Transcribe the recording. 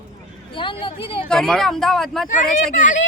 ધ્યાન નથી દે કરીને અમદાવાદમાં જ ફરે છે ગીરી.